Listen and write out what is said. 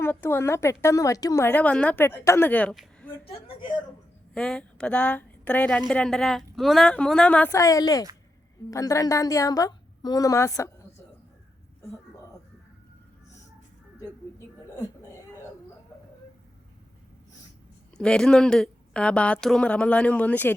മത്ത് വന്നാൽ പെട്ടെന്ന് വറ്റും, മഴ വന്നാൽ പെട്ടെന്ന് കയറും. പെട്ടെന്ന് കയറും. അപ്പം അതാ ഇത്രയും 2 2.5 മൂന്നാം മാസമായല്ലേ? 12-ാം തീയതി ആകുമ്പം 3 മാസം. വരുന്നുണ്ട്. ആ ബാത്റൂം റമദാന് മുമ്പ് ഒന്ന് ശരി.